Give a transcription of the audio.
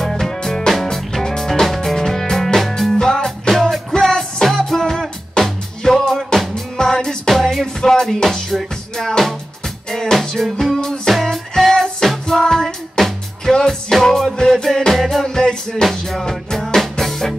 Vodka grasshopper, your mind is playing funny tricks now, and you're losing air supply, 'cause you're living in a mason jar now.